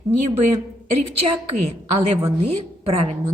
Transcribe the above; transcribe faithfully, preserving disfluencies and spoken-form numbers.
ніби рівчаки, але вони правильно.